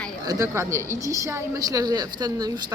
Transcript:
Dokładnie. I dzisiaj myślę, że w ten już